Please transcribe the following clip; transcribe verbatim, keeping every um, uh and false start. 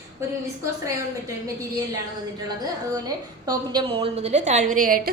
ഒരു viscous rayon മെറ്റീരിയലിലാണ് വന്നിട്ടുള്ളത്. അതുപോലെ ടോപ്പിന്റെ മോൾ മുതൽ താഴ്വരയായിട്ട്.